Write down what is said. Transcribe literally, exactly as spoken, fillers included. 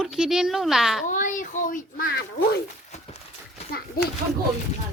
ดขี้ดินลูกหล่ะ โอ้ยโควิดมาแล้วโอ้ยน่ะดิ คนโควิดมา